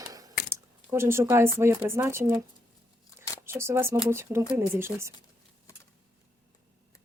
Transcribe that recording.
Кожен шукає своє призначення. Щось у вас, мабуть, думки не зійшлися.